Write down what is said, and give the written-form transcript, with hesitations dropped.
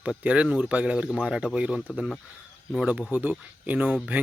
2200 ರೂಪಾಯಿಗಳವರೆಗೆ ಮಾರಾಟವಾಗಿರುವಂಥದ್ದನ್ನು ನೋಡಬಹುದು. ಇನ್ನು.